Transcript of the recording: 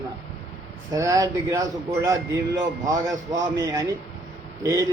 స్నాడ్గ్రాస్ కూడా దీనిలో భాగస్వామి అని.